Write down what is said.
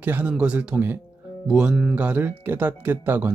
하는 것을 통해 무언가를 깨닫겠다거나.